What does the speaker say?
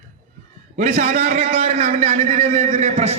ഒരു സാധാരണക്കാരൻ അവന്റെ അനുദിനത്തിന്റെ പ്രശ്നം.